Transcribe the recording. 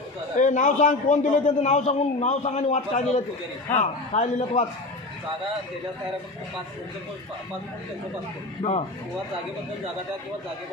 ए, नाव सांग, कोण दिले त्यांचं नाव सांगून, नाव सांग आणि वाच काय लिहिलं ते. हां, काय लिहिलं ते वाच. जागा देण्यास तयार आहे, फक्त 5 त्यांचं 5 फूट, त्यांचं 5 फूट किंवा जागेबद्दल जागा द्या किंवा जागे.